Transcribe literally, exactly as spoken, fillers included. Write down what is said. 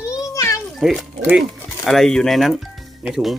เฮ้ยเฮ้ยอะไรอยู่ในนั้น ในถุง